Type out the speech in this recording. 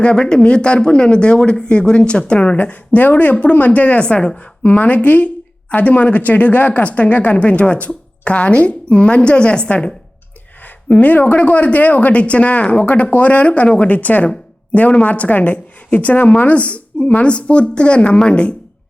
కాబట్టి మీ తరపు నేను దేవుడికి గురించి చెప్తున్నాను. అంటే దేవుడు ఎప్పుడు మంచిగా చేస్తాడు. మనకి అది మనకు చెడుగా కష్టంగా కనిపించవచ్చు, కానీ మంచిగా చేస్తాడు. మీరు ఒకటి కోరితే ఒకటి ఇచ్చినా, ఒకటి కోరారు కానీ ఒకటి ఇచ్చారు. దేవుడు మార్చకండి. ఇచ్చిన మనస్ఫూర్తిగా నమ్మండి.